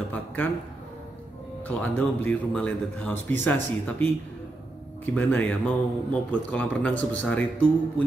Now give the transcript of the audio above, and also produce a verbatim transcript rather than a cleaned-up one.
Dapatkan kalau Anda membeli rumah landed house. Bisa sih, tapi gimana ya, mau mau buat kolam renang sebesar itu.